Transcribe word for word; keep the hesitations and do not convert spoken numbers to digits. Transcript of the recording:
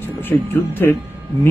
সেই যুদ্ধের।